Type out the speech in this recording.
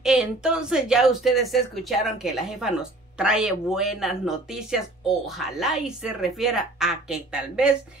Entonces ya ustedes escucharon que la jefa nos trae buenas noticias. Ojalá y se refiera a que tal vez